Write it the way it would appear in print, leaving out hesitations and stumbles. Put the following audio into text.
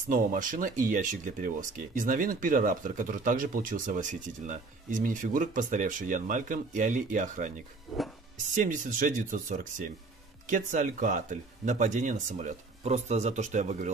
Снова машина и ящик для перевозки. Из новинок Пирораптор, который также получился восхитительно. Из минифигурок постаревший Ян Мальком и Али и охранник. 76947. Кетцалькоатль. Нападение на самолет. Просто за то, что я выговорил.